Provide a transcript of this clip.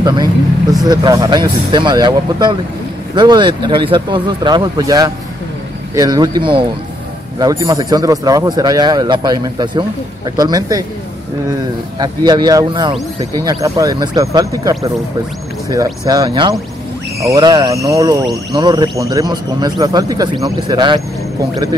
También, entonces se trabajará en el sistema de agua potable. Luego de realizar todos esos trabajos, pues ya la última sección de los trabajos será ya la pavimentación. Actualmente aquí había una pequeña capa de mezcla asfáltica, pero pues se ha dañado. Ahora no lo repondremos con mezcla asfáltica, sino que será concreto.